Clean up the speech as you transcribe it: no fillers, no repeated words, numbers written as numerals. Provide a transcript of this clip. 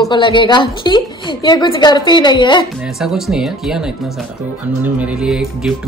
को लगेगा कि ये कुछ करती नहीं है। ऐसा कुछ नहीं है, किया ना इतना सारा। तो अनु ने मेरे लिए एक गिफ्ट।